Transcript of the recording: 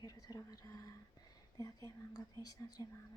들어가라. 내가 그의 마음과 그의 신하들의 마음을.